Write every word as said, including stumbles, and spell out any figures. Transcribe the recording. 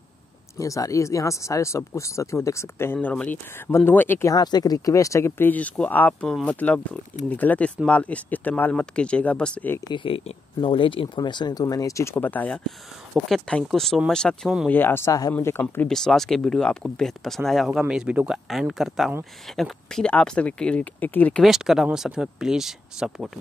ये सारे यहाँ से सारे सब कुछ साथियों देख सकते हैं नॉर्मली। बंधुओं एक यहाँ से एक रिक्वेस्ट है कि प्लीज़ इसको आप मतलब गलत इस्तेमाल इस इस्तेमाल मत कीजिएगा, बस एक, एक नॉलेज इन्फॉर्मेशन है तो मैंने इस चीज़ को बताया। Okay, thank you so much साथियों। मुझे आशा है, मुझे कंप्लीट विश्वास के वीडियो आपको बेहद पसंद आया होगा। मैं इस वीडियो को एंड करता हूँ, फिर आपसे एक रिक्वेस्ट कर रहा हूँ साथियों, प्लीज़ सपोर्ट।